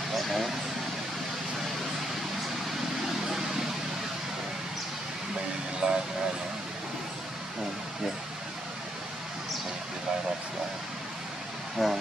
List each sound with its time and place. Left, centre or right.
0.1 s vehicle: centre
3.3 s vehicle: centre
5.8 s vehicle: right
11.8 s speech: centre